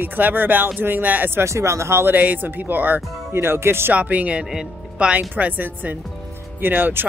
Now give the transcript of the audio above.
Be clever about doing that, especially around the holidays when people are, you know, gift shopping and buying presents and, you know,